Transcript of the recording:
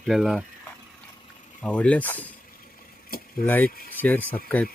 आपल्याला आवडल्यास like, share, subscribe.